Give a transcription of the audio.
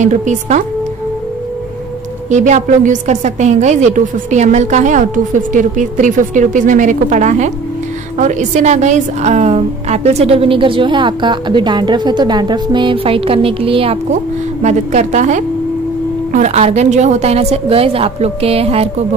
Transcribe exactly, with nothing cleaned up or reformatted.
Rupees का। ये भी आप लोग यूज़ कर सकते हैं गाइज। ये to fifty M L का है और two fifty rupees three fifty rupees में मेरे को पड़ा है। और इससे ना guys Apple cider vinegar जो है आपका अभी डैंड्रफ है तो डैंड्रफ में फाइट करने के लिए आपको मदद करता है। और आर्गन जो होता है ना गाइज आप लोग के हेयर को।